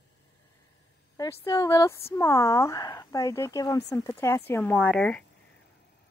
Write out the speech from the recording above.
They're still a little small, but I did give them some potassium water.